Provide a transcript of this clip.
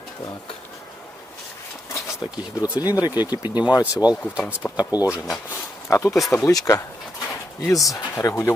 Так. Ось такі гідроциліндрики, які піднімають сівалку в транспортне положення. А тут ось табличка із регулюванням.